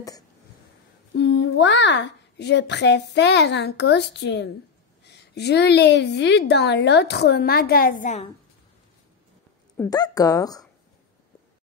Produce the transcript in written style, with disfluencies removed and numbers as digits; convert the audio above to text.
Moi, je préfère un costume. Je l'ai vu dans l'autre magasin. D'accord.